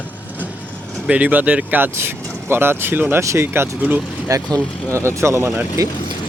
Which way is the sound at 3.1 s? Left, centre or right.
Right.